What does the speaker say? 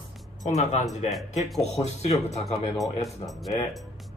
こんな感じで結構保湿力高めのやつなんで。